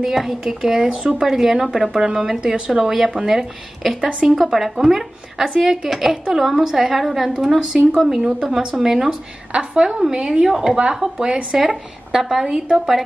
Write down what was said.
Y que quede súper lleno, pero por el momento yo solo voy a poner estas 5 para comer. Así de que esto lo vamos a dejar durante unos 5 minutos más o menos a fuego medio o bajo, puede ser tapadito para